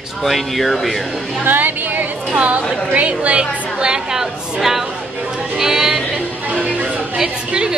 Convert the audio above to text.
Explain your beer. My beer is called the Great Lakes Blackout Stout, and it's pretty good.